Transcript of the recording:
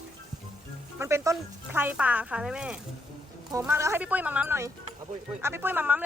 มันเป็นต้นไพรป่าค่ะแม่แม่ๆหอมมากเลยให้พี่ปุ้ยมามัมหน่อย เอาปุ้ยปุ้ย อ่ะพี่ปุ้ยมามัม.